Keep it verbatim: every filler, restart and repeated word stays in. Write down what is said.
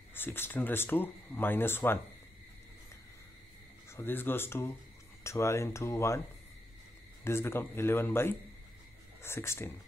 sixteen raised to minus one. So this goes to twelve into one, this become eleven by sixteen.